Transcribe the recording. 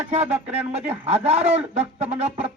बकऱ्यांमध्ये हजारो भक्त मंडळ.